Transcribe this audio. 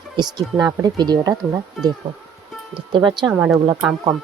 Skip না করে ভিডিওটা তোমরা দেখো। দেখতে পাচ্ছ আমার ওগুলো কাম।